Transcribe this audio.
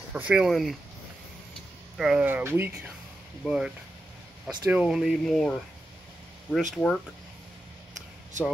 Are feeling weak, but I still need more wrist work. So.